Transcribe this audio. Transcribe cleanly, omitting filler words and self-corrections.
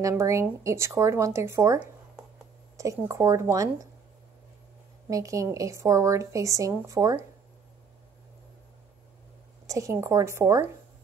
Numbering each cord 1 through 4, taking cord 1, making a forward facing 4, taking cord 4,